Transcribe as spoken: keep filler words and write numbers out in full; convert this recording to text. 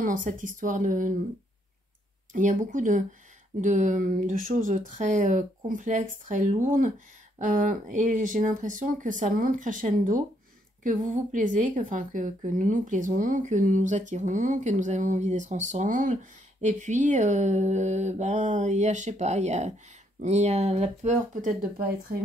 Dans cette histoire de... Il y a beaucoup de, de, de choses très euh, complexes, très lourdes, euh, et j'ai l'impression que ça monte crescendo, que vous vous plaisez, que, enfin, que, que nous nous plaisons, que nous nous attirons, que nous avons envie d'être ensemble. Et puis, euh, ben, il y a, je sais pas, il y a, il y a la peur peut-être de ne pas être aimé.